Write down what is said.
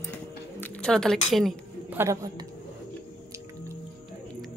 চলো তাহলে খেয়ে নিই ফাটাফাট।